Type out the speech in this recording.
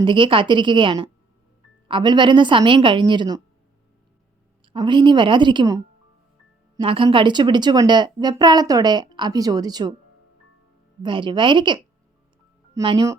അവന്തികയെ കാത്തിരിക്കുകയാണ്. അവൾ വരുന്ന സമയം കഴിഞ്ഞിരുന്നു. അവളിനി വരാതിരിക്കുമോ? നഖം കടിച്ചു പിടിച്ചുകൊണ്ട് വെപ്രാളത്തോടെ അഭി ചോദിച്ചു. വരുവായിരിക്കും, മനു.